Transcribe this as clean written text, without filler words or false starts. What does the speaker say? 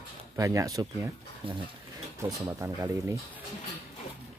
Banyak supnya untuk kesempatan kali ini.